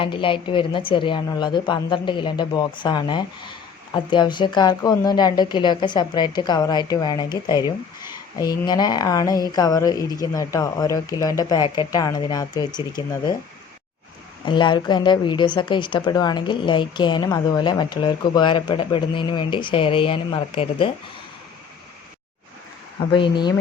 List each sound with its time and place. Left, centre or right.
0.0 s a woman's voice: left
14.4 s a woman's voice: centre
23.0 s a woman's voice: left